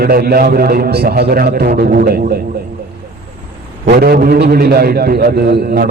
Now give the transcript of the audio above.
എല്ലാവരുടെയും സഹകരണത്തോടുകൂടെ ഓരോ വീടുകളിലായിട്ട് അത്.